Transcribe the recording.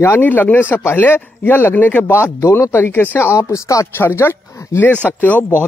यानी लगने से पहले या लगने के बाद, दोनों तरीके से आप इसका अच्छा रिजल्ट ले सकते हो। बहुत।